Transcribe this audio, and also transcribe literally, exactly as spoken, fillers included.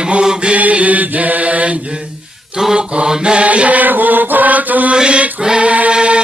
Mu bwigenge tukomeye kuko turi twe.